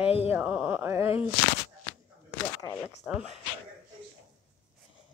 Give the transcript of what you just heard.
Yeah, kind of looks dumb.